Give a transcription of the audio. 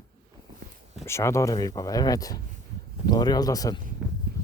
Aşağı doğru büyük baba. Evet. Doğru yoldasın.